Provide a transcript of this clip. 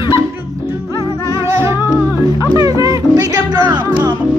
Okay, Zach. Beat them drums, come.